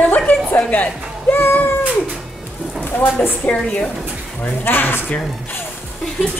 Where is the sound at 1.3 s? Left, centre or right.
Left.